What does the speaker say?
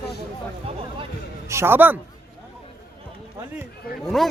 Şaban. Onun.